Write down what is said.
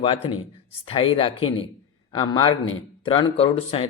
વાતને સ્થાયી રાખીને આ માર્ગને 3 કરોડ 60.